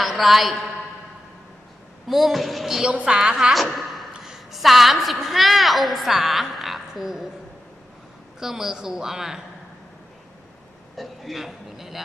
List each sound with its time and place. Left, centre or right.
0.0 s a woman's voice: centre
2.0 s speech: centre
2.9 s speech: centre
3.5 s a sound: centre
4.2 s a woman's voice: centre
8.4 s speech: centre
10.9 s a man's voice: centre